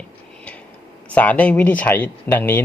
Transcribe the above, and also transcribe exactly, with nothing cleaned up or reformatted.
ศาลได้วินิจฉัยดังนี้